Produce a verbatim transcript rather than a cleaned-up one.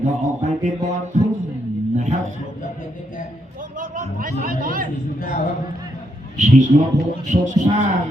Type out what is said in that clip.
ก็ออกไปเป็นบอลทุ่มนะครับ สี่สิบเก้าครับ ศิวพงษ์สมสร้าง